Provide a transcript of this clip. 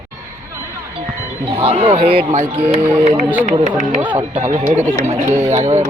ভালো head Michael, miss করে ফেললো শটটা, ভালো হেড রেখেছিল মাইকেল আগেবার।